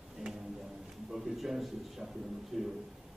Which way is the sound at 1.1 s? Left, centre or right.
Centre.